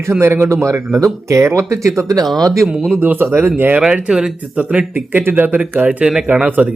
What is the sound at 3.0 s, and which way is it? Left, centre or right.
Speech, right.